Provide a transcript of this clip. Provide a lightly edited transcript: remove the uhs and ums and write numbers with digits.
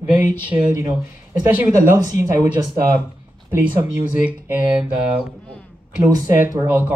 Very chill. Especially with the love scenes, I would just play some music and close set, we're all